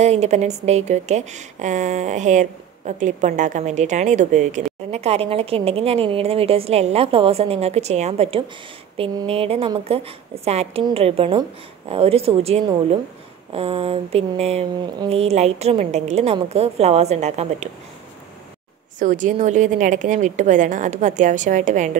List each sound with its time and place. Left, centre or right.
0.0 s a woman's voice: right
18.9 s a woman's voice: right